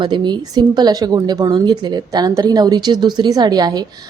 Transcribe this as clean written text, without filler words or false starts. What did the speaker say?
मी simple असे गोंडे बनवून घेतलेले आहेत. त्यानंतर ही नवरीचीच दुसरी साडी आहे.